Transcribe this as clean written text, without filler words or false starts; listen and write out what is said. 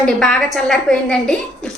బాగా చల్లారిపోయిందండి.